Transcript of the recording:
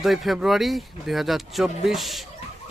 2 ফেব্রুয়ারি 2024।